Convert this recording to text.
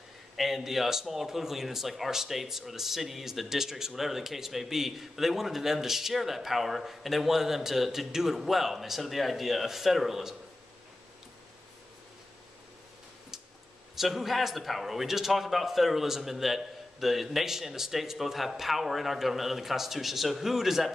and the smaller political units like our states or the cities, the districts, whatever the case may be. But they wanted them to share that power, and they wanted them to do it well. And they set up the idea of federalism. So who has the power? We just talked about federalism in that the nation and the states both have power in our government under the Constitution. So who does that